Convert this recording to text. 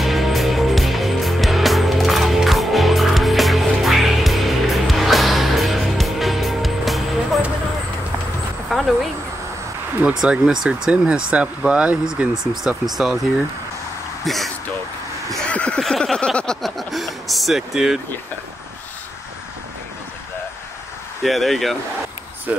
I found a wing. Looks like Mr. Tim has stopped by. He's getting some stuff installed here. That's dope. Sick, dude. Yeah. I think it goes like that. Yeah, there you go. So.